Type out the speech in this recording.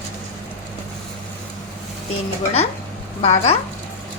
దీన్ని కూడా బాగా.